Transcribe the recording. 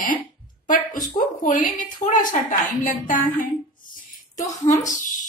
पर उसको घोलने में थोड़ा सा टाइम लगता है। तो हम